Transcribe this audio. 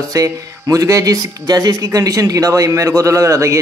से मुझे जैसी इसकी कंडीशन थी ना भाई, मेरे को तो लग रहा था कि।